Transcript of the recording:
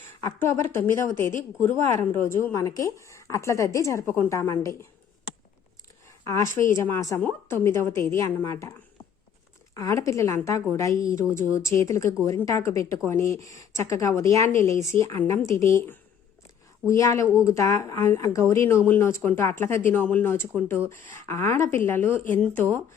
October 9వ తేదీ గురువారం రోజు మనకి అట్లతద్ది జరుపుకుంటామండి. ఆశ్వయుజ మాసము 9వ తేదీ అన్నమాట. ఆడపిల్లలంతా కూడా ఈరోజు చేతులకు గోరింటాకు పెట్టుకొని చక్కగా ఉదయాన్నే లేచి అన్నం తిని ఉయ్యాల ఊగుతా గౌరీ నోములు నోచుకుంటూ అట్లతద్ది నోములు నోచుకుంటూ ఆడపిల్లలు ఎంతో.